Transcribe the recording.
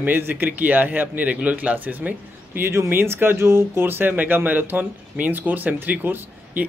में जिक्र किया है अपनी रेगुलर क्लासेस में। तो ये जो मेंस का जो कोर्स है, mega marathon mains course M3 course, ये